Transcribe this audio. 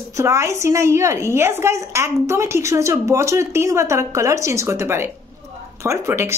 Thrice in a year. Yes guys, একদমই ঠিক শুনেছো, বছরে 3 বার তারা কালার চেঞ্জ করতে পারে ফর প্রোটেকশন।